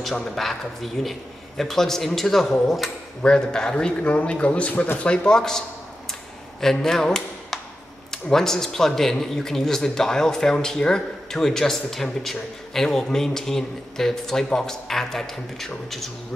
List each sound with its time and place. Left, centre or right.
0.0 s speech: centre
3.2 s speech: centre
6.6 s speech: centre